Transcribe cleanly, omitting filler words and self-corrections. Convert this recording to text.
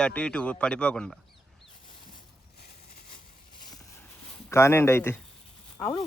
అటు ఇటు పడిపోకుండా కానివ్వండి అయితే. అవును.